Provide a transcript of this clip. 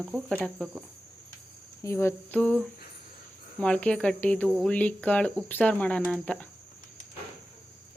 ಕಟ್ಟಾಕಬೇಕು. ಇವತ್ತು ಮೊಳಕೆ ಕಟ್ಟಿದ್ದು ಹುಳ್ಳಿಕಾಳು ಉಪ್ಸಾರು ಮಾಡೋಣ ಅಂತ.